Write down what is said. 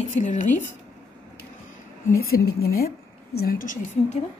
نقفل الرغيف ونقفل بالجناب زي ما أنتم شايفين كده.